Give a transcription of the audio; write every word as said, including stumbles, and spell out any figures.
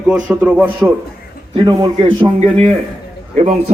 সতেরো বৎসর তৃণমূলকে সঙ্গে নিয়ে এবং।